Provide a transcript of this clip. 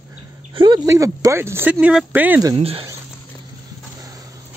Who would leave a boat sitting here abandoned?